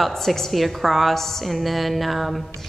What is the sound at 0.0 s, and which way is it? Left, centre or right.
Speech, centre.